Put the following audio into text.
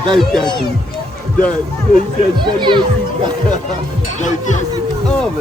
Дай п'ять. Дай, дай п'ять, хорошенька. Дай п'ять. О,